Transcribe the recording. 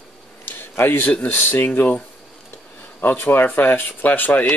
I use it in a single ultrawire flashlight.